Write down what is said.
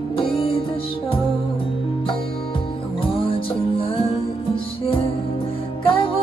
你的手也握紧了一些。该不。